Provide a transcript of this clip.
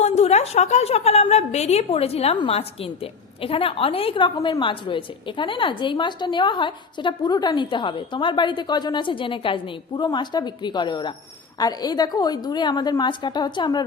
বন্ধুরা, সকাল সকাল আমরা বেরিয়ে পড়েছিলাম মাছ কিনতে। এখানে অনেক রকমের মাছ রয়েছে। এখানে না যেই মাছটা নেওয়া হয় সেটা পুরোটা নিতে হবে। তোমার বাড়িতে কজন আছে জেনে কাজ নেই, পুরো মাছটা বিক্রি করে ওরা। আর এই দেখো ওই দূরে আমাদের মাছ কাটা হচ্ছে, আমরা।